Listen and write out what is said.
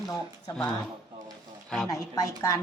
เนาะสบาย ครับ ไปไหนไปกัน